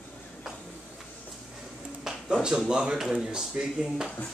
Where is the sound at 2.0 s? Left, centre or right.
Centre.